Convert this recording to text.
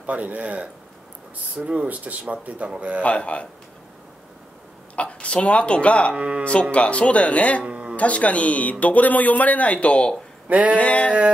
ぱりね、スルーしてしまっていたので、はいはい。あ、その後が、そっか、そうだよね。確かにどこでも読まれないとね。